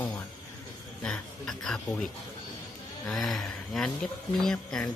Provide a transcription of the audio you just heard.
นะ Akrapovic งานเนียบๆงาน